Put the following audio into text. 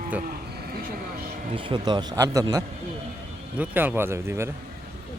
তো 210। 8 দাঁত না? দুধ কেমন পাওয়া যাবে দুইবারে?